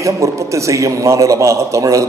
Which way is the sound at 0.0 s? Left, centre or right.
Right.